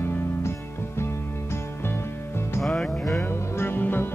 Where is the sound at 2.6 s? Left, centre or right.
Centre.